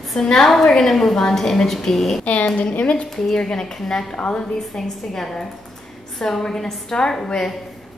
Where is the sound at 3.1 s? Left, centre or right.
Centre.